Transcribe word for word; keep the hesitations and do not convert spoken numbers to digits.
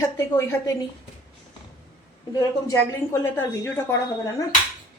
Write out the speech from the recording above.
হাত থেকে ওই হাতে নিই, কিন্তু এরকম জ্যাগলিং করলে তো আর ভিডিওটা করা হবে না, না।